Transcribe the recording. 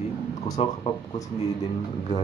Konsa ou kapab kontinye ede m grandi.